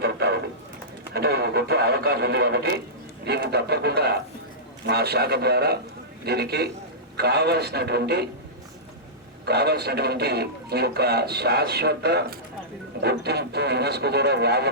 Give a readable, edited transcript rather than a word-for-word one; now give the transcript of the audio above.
జరుగుతూ ఉంది. అంటే ఒక గొప్ప అవకాశం ఉంది కాబట్టి దీన్ని తప్పకుండా మా శాఖ ద్వారా దీనికి కావాల్సినటువంటి ఈ యొక్క శాశ్వత గుర్తింపు యునెస్కో ద్వారా.